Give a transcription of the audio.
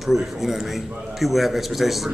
Proof, you know what I mean? People have expectations of